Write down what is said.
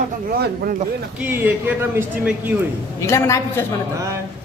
की एकेटा मिष्टी में की होई? এগুলা में নাই পিছস মানে।